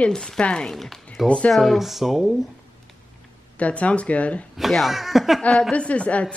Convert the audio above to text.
In Spain. Dulce Sol? That sounds good. Yeah. This is a